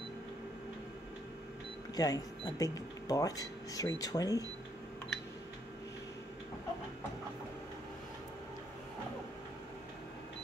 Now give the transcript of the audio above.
Going a big bite, 320.